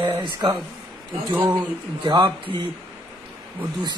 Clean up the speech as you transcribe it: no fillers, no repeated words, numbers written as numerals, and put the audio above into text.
इसका जो जॉब थी वो दूसरी।